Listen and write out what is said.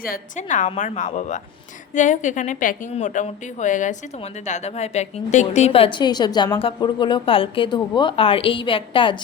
যাচ্ছে না আমার মা বাবা। যাই হোক, এখানে প্যাকিং মোটামুটি হয়ে গেছে। তোমাদের দাদা ভাই প্যাকিং দেখতেই পাচ্ছ। এইসব জামা কাপড়গুলো কালকে ধোবো, আর এই ব্যাগটা আজ।